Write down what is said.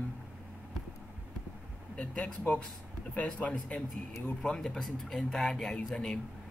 The text box, the first one is empty. It will prompt the person to enter their username.